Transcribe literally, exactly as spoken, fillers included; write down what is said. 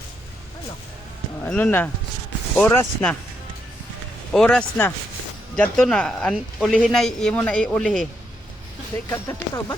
Ano? Oh, ano na? Oras na. Oras na. Diyan na. An, ulihin na, imo na iulihi. Teka, teka, ba?